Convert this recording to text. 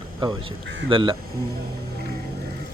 ഓ ശരി, ഇതെല്ലാം.